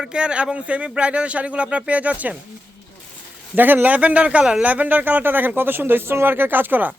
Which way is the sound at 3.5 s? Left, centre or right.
Right.